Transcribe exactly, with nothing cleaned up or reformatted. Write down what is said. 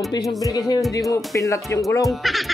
Pisong binigay sa'yo, hindi mo pinlat yung gulong.